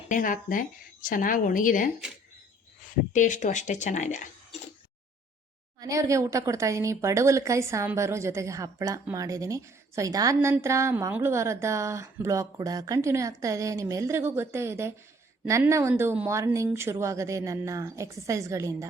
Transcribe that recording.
ಎಣ್ಣೆಗೆ ಹಾಕಿದೆ, ಚೆನ್ನಾಗಿ ಒಣಗಿದೆ, ಟೇಸ್ಟು ಅಷ್ಟೇ ಚೆನ್ನಾಗಿದೆ. ಮನೆಯವ್ರಿಗೆ ಊಟ ಕೊಡ್ತಾಯಿದ್ದೀನಿ. ಪಡವಲಕಾಯಿ ಸಾಂಬಾರು ಜೊತೆಗೆ ಹಪ್ಪಳ ಮಾಡಿದ್ದೀನಿ. ಸೊ ಇದಾದ ನಂತರ ಮಂಗಳವಾರದ ಬ್ಲಾಗ್ ಕೂಡ ಕಂಟಿನ್ಯೂ ಆಗ್ತಾಯಿದೆ. ನಿಮ್ಮೆಲ್ರಿಗೂ ಗೊತ್ತೇ ಇದೆ, ನನ್ನ ಒಂದು ಮಾರ್ನಿಂಗ್ ಶುರುವಾಗದೆ ನನ್ನ ಎಕ್ಸಸೈಸ್ಗಳಿಂದ.